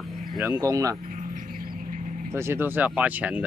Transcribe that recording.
人工啦，这些都是要花钱的。